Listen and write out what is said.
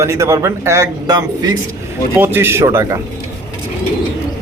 নিতে পারবেন একদম ফিক্সড 2500 টাকা।